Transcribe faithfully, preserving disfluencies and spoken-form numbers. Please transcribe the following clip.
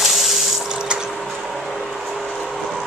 (no speech)